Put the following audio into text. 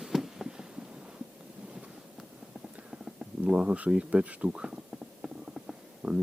Благо, що їх 5 штук. А не